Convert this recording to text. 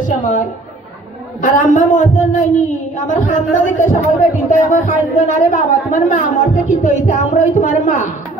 সময়। আর আম্মা মরছইন নায় নি, আমার কান্দা দেখে সকল বেটিন্তে এখন কান্দইন, "আরে বাবা, তুমার মা মরছে, কিতা অইছে? আমরাই তুমার মা।"